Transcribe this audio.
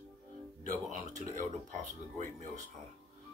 Double honor to the elder apostle of the Great Millstone.